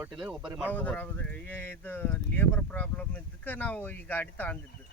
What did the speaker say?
ಒಬ್ಬರೇ ಮಾಡ್ಕೋಬಹುದು. ಹೌದು, ಇದು ಲೇಬರ್ ಪ್ರಾಬ್ಲಮ್ ಇದ್ದಕ್ಕೆ ನಾವು ಈ ಗಾಡಿ ತಗೊಂಡಿದ್ದು.